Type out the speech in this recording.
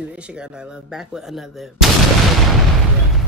It's your girl Nilove back with another video.